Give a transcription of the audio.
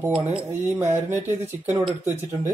പോവാണ്. ഈ മാരിനേറ്റ് ചെയ്ത് ചിക്കൻ ഇവിടെ എടുത്ത് വെച്ചിട്ടുണ്ട്.